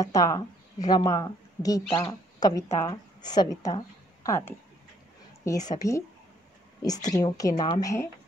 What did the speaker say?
लता, रमा, गीता, कविता, सविता आदि। ये सभी स्त्रियों के नाम हैं।